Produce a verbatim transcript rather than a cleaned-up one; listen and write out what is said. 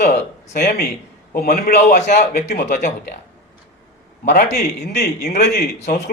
संयमी व मनमिळाऊ अशा व्यक्तिमत्वाच्या होत्या. मराठी, हिंदी, इंग्रजी, संस्कृत.